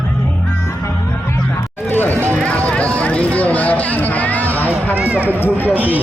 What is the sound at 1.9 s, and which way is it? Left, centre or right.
Music, left.